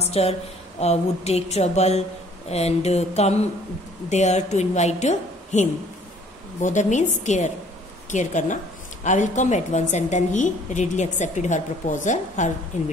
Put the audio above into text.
Would take trouble and come there to invite him. Bother means care, care karna. I will come at once. And then he readily accepted her proposal, her invitation.